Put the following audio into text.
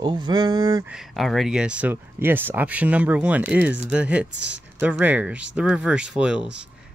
Over. Alrighty guys, so yes, option number 1 is the hits, the rares, the reverse foils.